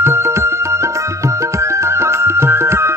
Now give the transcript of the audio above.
(no speech)